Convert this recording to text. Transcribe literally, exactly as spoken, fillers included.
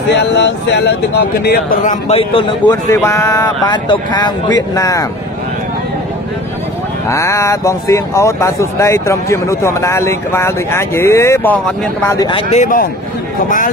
សៀឡើងសៀឡើងទាំងអស់គ្នាប្រាំបីទល់នឹងបួនសេវាបានទៅខាងវៀតណាម។ បាទបងសៀងអូតបាទសួស្តីត្រឹមជាមនុស្សធម្មតាលេងក្បាលដូចអាចទេបងអត់មានក្បាលដូចអាចទេបងក្បាល។